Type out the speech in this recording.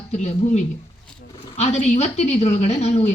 ಆಗ್ತಿರ್ಲಿಲ್ಲ ಭೂಮಿಗೆ. ಆದರೆ ಇವತ್ತಿನ ಇದ್ರೊಳಗಡೆ ನಾನು.